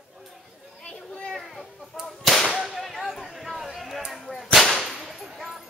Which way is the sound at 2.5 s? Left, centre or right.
Centre.